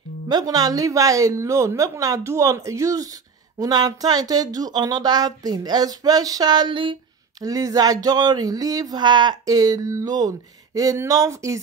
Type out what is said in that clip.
Make una leave her alone. Make una do on use una time to do another thing, especially Lizzy Anjorin. Leave her alone. Enough is.